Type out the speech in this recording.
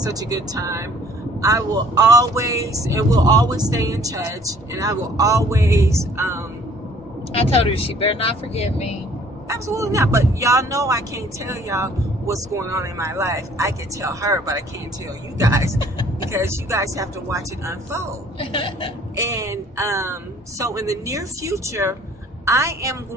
Such a good time. I will always and will always stay in touch, and I will always I told her she better not forget me. Absolutely not. But y'all know I can't tell y'all what's going on in my life. I can tell her, but I can't tell you guys because you guys have to watch it unfold. And so in the near future, I am